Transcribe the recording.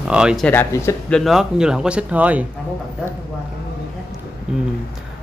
Rồi xe đạp thì xích lên đó cũng như là không có xích thôi. Mai mốt gần Tết qua cái khác. Ừ.